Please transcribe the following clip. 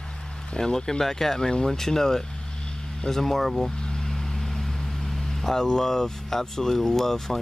And looking back at me, wouldn't you know it, there's a marble. I love, absolutely love finding.